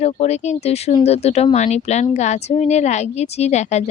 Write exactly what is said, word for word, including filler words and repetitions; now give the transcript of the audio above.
ওপরে কিন্তু সুন্দর দুটো মানি প্লান্ট গাছও এনে লাগিয়েছি, দেখা।